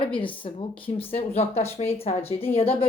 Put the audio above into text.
Birisi bu kimse, uzaklaşmayı tercih edin ya da böyle.